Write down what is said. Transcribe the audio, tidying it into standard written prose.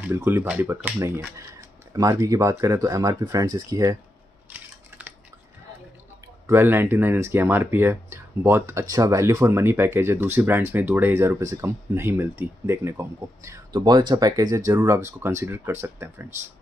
बिल्कुल ही भारी भरकम नहीं है। MRP की बात करें तो MRP friends इसकी है 1299 इसकी MRP है। बहुत अच्छा value for money package है। दूसरी ब्रांड्स में 2-2.5 हज़ार रुपये से कम नहीं मिलती देखने को हमको। तो बहुत अच्छा पैकेज है, ज़रूर आप इसको कंसीडर कर सकते हैं फ्रेंड्स।